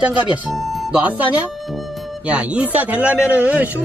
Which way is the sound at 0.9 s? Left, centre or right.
Centre.